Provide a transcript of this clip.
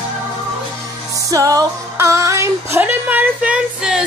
So I'm putting my defenses.